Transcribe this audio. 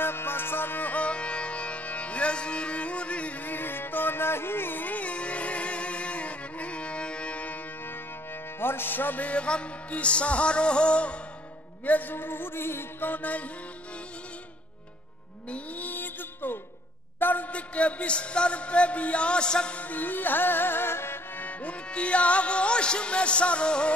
बसर हो ये ज़रूरी तो नहीं। और शबे गम की सहर हो ये ज़रूरी तो नहीं। नींद तो दर्द के बिस्तर पे भी आ सकती है, उनकी आगोश में सर हो।